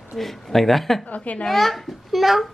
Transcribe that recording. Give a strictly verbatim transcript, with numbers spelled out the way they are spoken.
Like that? Okay, now. No. No.